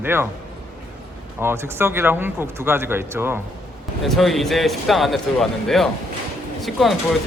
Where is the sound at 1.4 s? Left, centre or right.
Centre.